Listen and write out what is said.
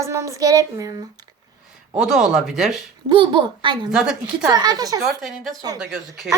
Yazmamız gerekmiyor mu? O da olabilir. Bu. Aynen. Zaten iki tane Sonra arkadaşlar- dört eninde sonunda gözüküyor.